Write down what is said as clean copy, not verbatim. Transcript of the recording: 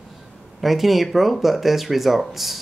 19 April, blood test results.